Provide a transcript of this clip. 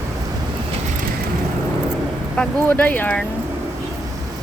Pagoda yarn.